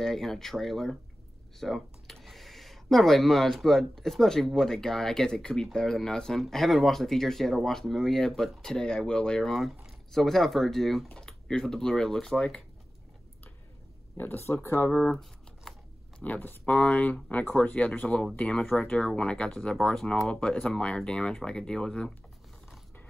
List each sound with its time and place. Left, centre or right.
0.0 s speech: centre
6.4 s speech: centre
9.5 s speech: centre
14.1 s speech: left
14.9 s shuffling cards: centre
16.2 s speech: left
16.7 s speech: left